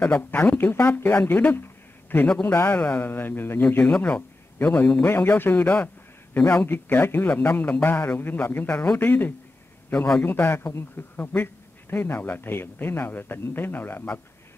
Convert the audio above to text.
Ta đọc thẳng chữ Pháp, chữ Anh, chữ Đức thì nó cũng đã là nhiều chuyện lắm rồi. Chỗ mà mấy ông giáo sư đó thì mấy ông chỉ kẻ chữ làm năm làm ba rồi cũng làm chúng ta rối trí đi. Rồi hồi chúng ta không biết thế nào là thiền, thế nào là tịnh, thế nào là mật.